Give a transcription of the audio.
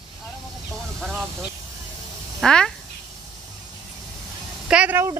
हाँ, क्या तरह उड़।